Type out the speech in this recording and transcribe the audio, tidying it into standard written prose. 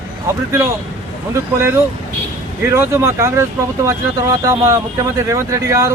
అభివృద్ధిలో ముందుకు పోలేదు. ఈ రోజు మా కాంగ్రెస్ ప్రభుత్వం వచ్చిన తర్వాత మా ముఖ్యమంత్రి రేవంత్ రెడ్డి గారు.